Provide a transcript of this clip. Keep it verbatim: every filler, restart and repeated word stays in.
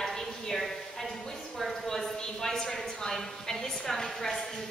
In here, and Whitworth was the viceroy at the time, and his family progressed.